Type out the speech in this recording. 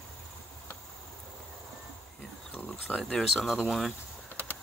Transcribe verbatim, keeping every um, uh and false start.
Yeah, so it looks like there's another one.